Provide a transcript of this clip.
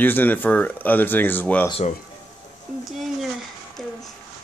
Using it for other things as well, so.